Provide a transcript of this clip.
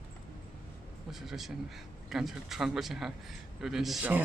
我觉得现在感觉穿过去还有点小。